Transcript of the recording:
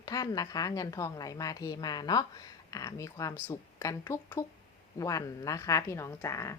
ท่านนะคะ เงินทองไหลมาเทมาเนาะ มีความสุขกันทุกๆวันนะคะ พี่น้องจ๋า